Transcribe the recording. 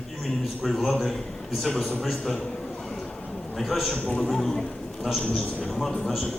Імені міської влади від себе особисто найкращу половину нашої Ніжинської громади, наших.